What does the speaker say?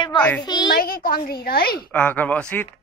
Bọ xít. Mấy cái con gì đấy? À, con bọ xít.